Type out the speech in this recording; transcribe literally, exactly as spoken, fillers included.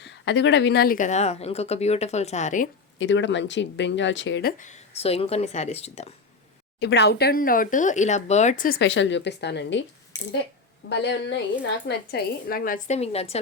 అది కూడా వినాలి కదా. ఇంకొక బ్యూటిఫుల్ శారీ, ఇది కూడా మంచి brinjal shade. So ఇంకొన్ని శారీస్ చూద్దాం. ఇప్పుడు out and out ఇలా బర్డ్స్ స్పెషల్ చూపిస్తానండి. అంటే భలే ఉన్నాయి, నాకు నచ్చాయి. నాకు నచ్చితే మీకు నచ్చాలి.